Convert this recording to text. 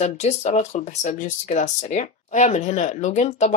جيست. أنا ادخل بحساب جيست كده على السريع ويعمل هنا login. طبعا.